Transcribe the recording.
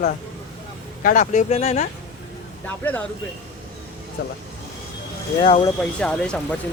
काय आपले उपले नाही ना? आपले 10 रुपये. चला, हे आवडं पैसे आले 100ची.